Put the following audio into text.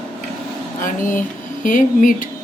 आणि हे मीठ.